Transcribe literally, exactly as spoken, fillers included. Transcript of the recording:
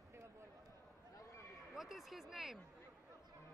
Kriva borba. What is his name?